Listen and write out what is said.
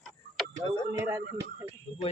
लवकर नाही राहिलं.